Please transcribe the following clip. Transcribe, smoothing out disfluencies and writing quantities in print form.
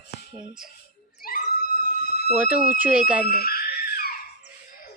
কত উঁচু এখানটা।